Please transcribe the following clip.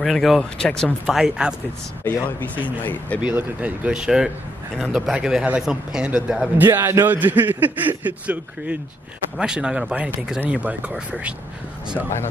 We're going to go check some fire outfits. Yo, it be seeing like, it be looking at a good shirt, and on the back of it had like some panda dabbing. Yeah, I know, dude. It's so cringe. I'm actually not going to buy anything because I need to buy a car first. So.